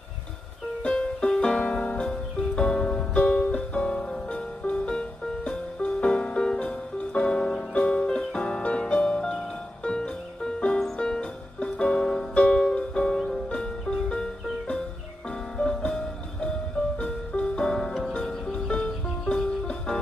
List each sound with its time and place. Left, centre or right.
0.8 s music: centre